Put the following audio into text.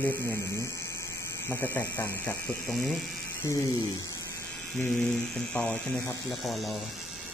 รียบเนียนอย่างนี้ มันจะแตกต่างจากจุดตรงนี้ที่ มีเป็นตอใช่ไหมครับ แล้วพอเรา